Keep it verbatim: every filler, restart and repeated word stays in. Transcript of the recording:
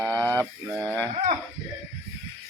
บนะ